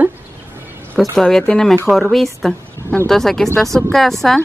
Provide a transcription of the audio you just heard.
Pues todavía tiene mejor vista. Entonces aquí está su casa.